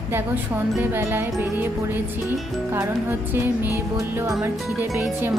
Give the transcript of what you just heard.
দেখো সন্ধেবেলায় বেরিয়ে পড়েছি, কারণ হচ্ছে মেয়ে বলল আমার খিদে পেয়েছে।